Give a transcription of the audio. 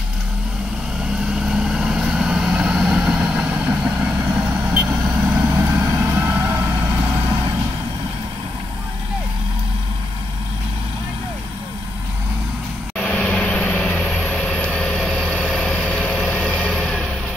(no speech)